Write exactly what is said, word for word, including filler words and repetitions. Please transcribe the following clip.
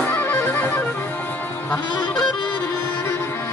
(no speech)